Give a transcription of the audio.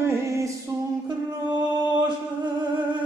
Sum croce.